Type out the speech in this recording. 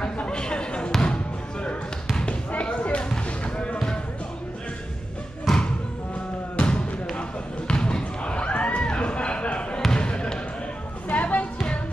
6-2. 7-2.